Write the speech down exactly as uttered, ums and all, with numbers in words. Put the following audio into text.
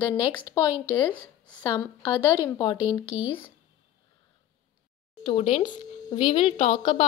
The next point is some other important keys. Students, we will talk about